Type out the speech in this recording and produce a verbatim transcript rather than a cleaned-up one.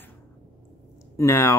Now,